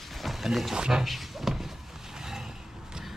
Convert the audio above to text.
반대쪽.